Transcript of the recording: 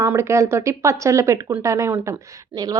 మామిడికాయలతోటి పచ్చళ్ళు పెట్టుకుంటానే ఉంటాం. నిల్వ.